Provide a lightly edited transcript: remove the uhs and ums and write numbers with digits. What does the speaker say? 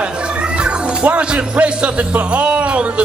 Why don't you play something for all of the